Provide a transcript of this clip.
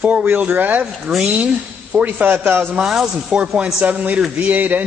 Four-wheel drive, green, 45,000 miles, and 4.7 liter V8 engine.